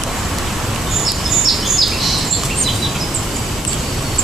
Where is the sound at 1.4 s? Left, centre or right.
Centre.